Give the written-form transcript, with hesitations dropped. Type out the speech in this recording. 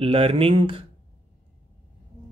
Learning.